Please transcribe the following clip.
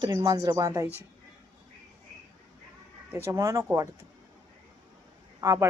कुत्रीन मांजरं बांधायची, त्याच्यामुळं नको वाटतं. आबाळ.